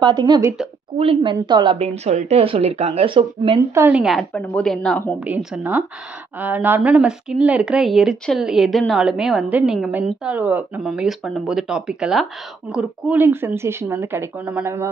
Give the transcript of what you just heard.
பார்த்தீங்கன்னா with cooling menthol அப்படின்னு சொல்லிட்டு சொல்லியிருக்காங்க. ஸோ மென்தால் நீங்கள் ஆட் பண்ணும்போது என்ன ஆகும் அப்படின்னு சொன்னால், நார்மலாக நம்ம ஸ்கின்ல இருக்கிற எரிச்சல் எதுனாலுமே வந்து நீங்கள் மென்தால் நம்ம யூஸ் பண்ணும்போது டாப்பிக்கலாக உங்களுக்கு ஒரு கூலிங் சென்சேஷன் வந்து கிடைக்கும். நம்ம.